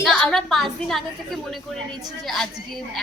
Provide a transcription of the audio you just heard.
না, আমরা 5 দিন আগে থেকে মনে করে নিয়েছি যে আজকে।